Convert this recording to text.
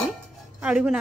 అడుగున.